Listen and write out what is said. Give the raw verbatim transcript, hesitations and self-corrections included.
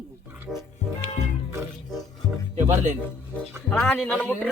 ಏ, ಬರ್ಲಿ. ಅಣ್ಣ, ನೀನ್ ನನ್ನ.